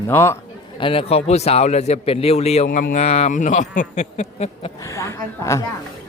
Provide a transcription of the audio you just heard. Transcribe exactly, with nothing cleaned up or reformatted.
เนาะอันนั้นของผู้สาวเราจะเป็นเรียวๆงามๆเนาะ สามอันสามอย่าง